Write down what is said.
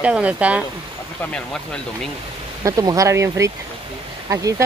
Donde está. Aquí para mi almuerzo del domingo. Una tu mojarra bien frita. Aquí está.